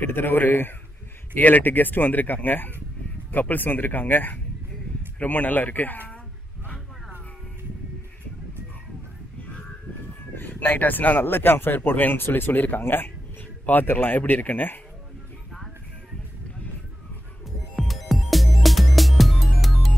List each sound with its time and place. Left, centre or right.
0.0 s speech: left
1.3 s speech: left
10.6 s speech: left
12.2 s speech: left
17.7 s music: centre